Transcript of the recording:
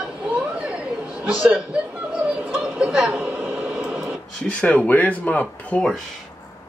Porsche. You said. That's not what we talked about. She said, "Where's my Porsche?"